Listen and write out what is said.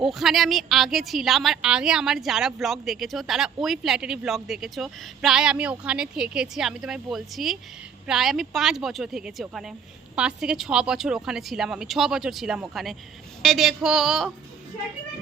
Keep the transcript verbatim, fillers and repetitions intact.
ওখানে আমি আগে ছিলাম, আর আগে আমার যারা ব্লগ দেখেছো তারা ওই ফ্ল্যাটেরই ব্লগ দেখেছো। প্রায় আমি ওখানে থেকেছি, আমি তোমায় বলছি প্রায় আমি পাঁচ বছর থেকেছি ওখানে, পাঁচ থেকে ছ বছর ওখানে ছিলাম আমি, ছ বছর ছিলাম ওখানে। এই দেখো।